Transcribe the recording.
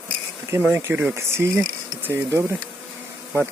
Такий маленький ройок сіє, і це є добре.